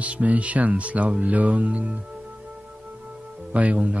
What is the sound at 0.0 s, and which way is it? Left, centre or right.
Speech, right.